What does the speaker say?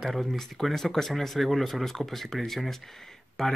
Tarot Místico. En esta ocasión les traigo los horóscopos y predicciones para